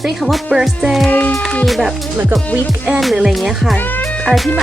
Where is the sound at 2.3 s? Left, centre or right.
Right.